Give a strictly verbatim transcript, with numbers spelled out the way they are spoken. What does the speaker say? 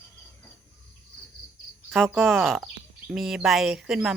เขาก็มีใบขึ้นมา